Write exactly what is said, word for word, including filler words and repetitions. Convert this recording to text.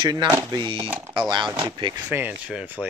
Should not be allowed to pick fans for inflatable.